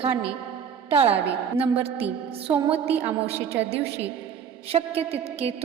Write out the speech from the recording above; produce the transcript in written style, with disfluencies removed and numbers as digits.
खाणे टाळावे. नंबर 3, सोमवती अमावस्येच्या दिवशी शक्य तितके.